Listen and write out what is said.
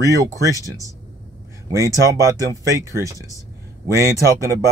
Real Christians. We ain't talking about them fake Christians. We ain't talking about